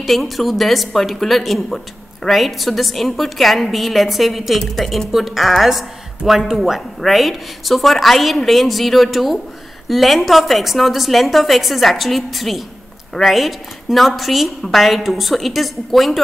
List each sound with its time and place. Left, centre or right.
0.0 s a woman's voice: centre